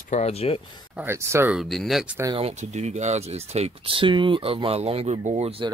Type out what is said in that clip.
Project. All right, so the next thing I want to do, guys, is take two of my longer boards that